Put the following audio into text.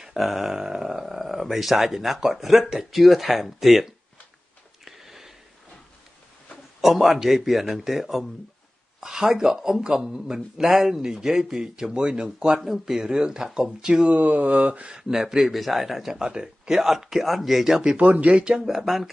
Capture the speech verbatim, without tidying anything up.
អឺបិសាចឯណាគាត់រឹតតែជឿថែមទៀត។ អ៊ំអត់និយាយពីអាហ្នឹងទេអ៊ំហើយក៏អ៊ំក៏មិនដែលនិយាយពីជាមួយនឹងគាត់នឹងពីរឿងថាកុំជឿណែព្រាយបិសាចណាចឹងអត់ទេគេអត់គេអត់និយាយចឹងពីព្រោះនិយាយចឹងវាអត់បាន។